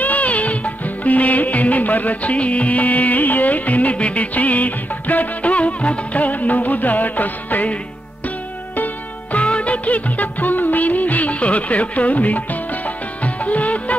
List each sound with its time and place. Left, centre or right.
0.0 s music: left
8.7 s music of bollywood: left